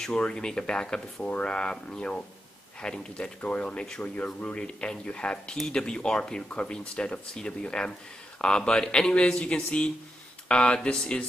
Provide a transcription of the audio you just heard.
Sure you make a backup before heading to that tutorial. Make sure you're rooted and you have TWRP recovery instead of CWM. But anyways, you can see this is